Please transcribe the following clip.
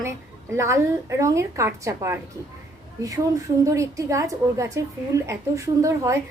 মানে লাল রঙের কাঠচাপা আর কি। ভীষণ সুন্দর একটি গাছ। ওর গাছের ফুল এত সুন্দর হয়।